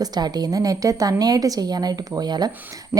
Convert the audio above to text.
Start ചെയ്യുന്നത്. Net തന്നെയായിട്ട് ചെയ്യാനായിട്ട് പോയാൽ.